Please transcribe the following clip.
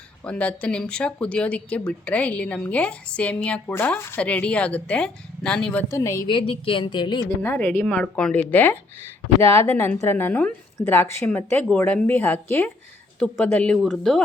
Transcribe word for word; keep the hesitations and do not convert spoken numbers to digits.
ಒಂದು ಹತ್ತು ನಿಮಿಷ ಕುದಿಯೋದಕ್ಕೆ ಬಿಟ್ಟರೆ ಇಲ್ಲಿ ನಮಗೆ ಸೇಮಿಯಾ ಕೂಡ ರೆಡಿ ಆಗುತ್ತೆ. ನಾನಿವತ್ತು ನೈವೇದ್ಯಕ್ಕೆ ಅಂತೇಳಿ ಇದನ್ನು ರೆಡಿ ಮಾಡ್ಕೊಂಡಿದ್ದೆ. ಇದಾದ ನಂತರ ನಾನು ದ್ರಾಕ್ಷಿ ಮತ್ತು ಗೋಡಂಬಿ ಹಾಕಿ ತುಪ್ಪದಲ್ಲಿ ಹುರಿದು.